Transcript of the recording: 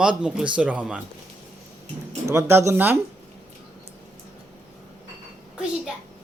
মোখলেছুর রহমান। তোমার দাদুর নাম? খুশিদা।